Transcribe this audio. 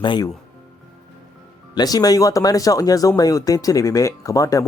မန်ယူလက်ရှိမန်ယူကသမိုင်းတစ်လျှောက်အညံ့ဆုံးမန်ယူအသင်းဖြစ်နေပေမဲ့ကမ္ဘာတန်